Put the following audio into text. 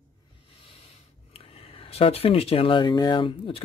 So it's finished downloading now. It's